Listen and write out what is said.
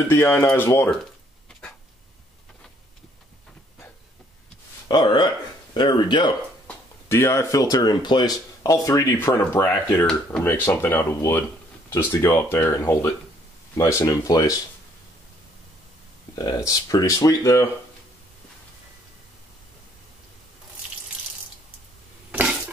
Deionized water. All right, there we go. DI filter in place. I'll 3D print a bracket or make something out of wood just to go up there and hold it nice and in place. That's pretty sweet though.